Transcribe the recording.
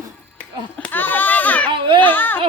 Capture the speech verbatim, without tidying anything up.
เอาเออเอา